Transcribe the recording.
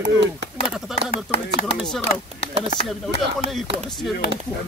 Vinakata tale ga me ratou mai tiko na nona iserau ena siga vinaka. Au via bolei iko ena siga vinaka nikua.